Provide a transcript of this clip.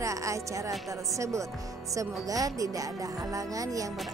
Acara tersebut. Semoga tidak ada halangan yang